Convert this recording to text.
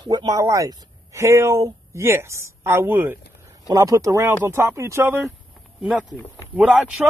With my life? Hell yes, I would. When I put the rounds on top of each other, nothing. Would I trust?